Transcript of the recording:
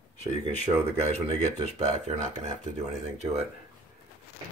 So you can show the guys when they get this back, they're not going to have to do anything to it.